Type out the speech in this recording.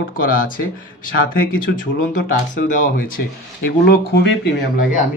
করা আছে, সাথে কিছু ঝুলন্ত টার্সেল দেওয়া হয়েছে। এগুলো খুবই প্রিমিয়াম লাগে। আমি।